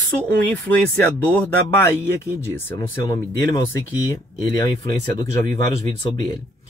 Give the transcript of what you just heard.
Isso um influenciador da Bahia quem disse. Eu não sei o nome dele, mas eu sei que ele é um influenciador que já vi vários vídeos sobre ele.